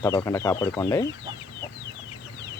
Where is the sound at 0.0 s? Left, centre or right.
Centre.